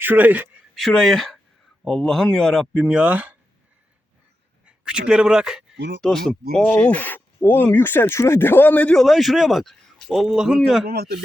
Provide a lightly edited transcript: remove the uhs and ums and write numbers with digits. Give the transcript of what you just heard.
Şurayı. Allah'ım ya Rabbim ya. Küçükleri bırak. Dostum. Of. Oğlum yüksel, şuraya devam ediyor lan, şuraya bak. Allah'ım ya. Toplamak da.